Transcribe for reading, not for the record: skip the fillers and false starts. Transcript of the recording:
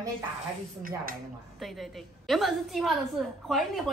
还没打他就生下来了嘛。对对对，原本是计划的是怀孕。